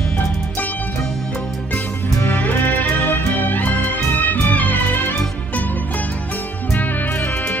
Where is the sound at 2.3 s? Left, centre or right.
Left.